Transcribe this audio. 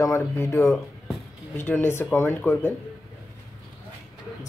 আমার ভিডিও নিচে কমেন্ট করবেন।